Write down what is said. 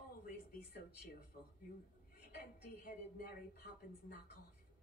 Always be so cheerful, you empty-headed Mary Poppins knockoff.